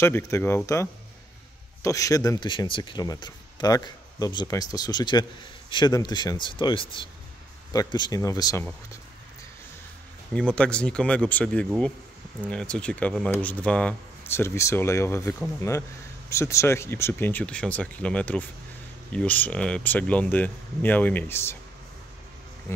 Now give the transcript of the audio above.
Przebieg tego auta to 7000 km. Tak, dobrze Państwo słyszycie, 7000. To jest praktycznie nowy samochód. Mimo tak znikomego przebiegu, co ciekawe, ma już dwa serwisy olejowe wykonane. Przy 3 i przy 5 tysiącach kilometrów już przeglądy miały miejsce.